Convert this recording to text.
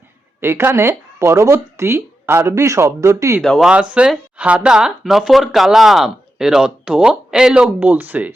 এখানে পরবর্তী আরবি শব্দটি দেওয়া আছে হাদা নফর কালাম, এর অর্থ এই লোক বলছে।